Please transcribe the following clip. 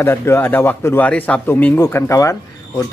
Ada waktu 2 hari, Sabtu Minggu kan kawan, untuk